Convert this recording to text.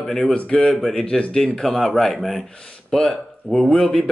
And it was good, but it just didn't come out right, man. But we will be